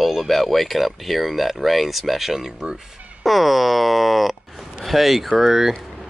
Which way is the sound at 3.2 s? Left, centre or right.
Centre.